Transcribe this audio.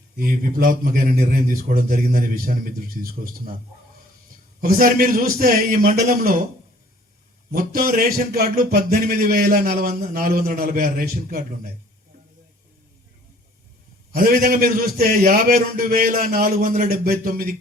ఈ విప్లవాత్మకమైన నిర్ణయం తీసుకోవడం జరిగిందనే విషయాన్ని మీ దృష్టి తీసుకొస్తున్నాను. ఒకసారి మీరు చూస్తే ఈ మండలంలో మొత్తం రేషన్ కార్డులు 18,446 రేషన్ కార్డులు ఉన్నాయి. అదేవిధంగా మీరు చూస్తే 52,479.